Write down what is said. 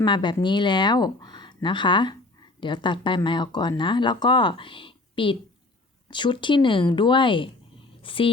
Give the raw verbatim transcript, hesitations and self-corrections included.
มาแบบนี้แล้วนะคะ เดี๋ยวตัดปลายไหมออกก่อนนะ แล้วก็ ปิด ชุดที่หนึ่งด้วย